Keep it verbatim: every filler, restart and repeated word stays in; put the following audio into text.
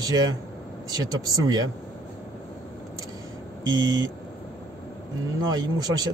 Się to psuje i no i muszą się.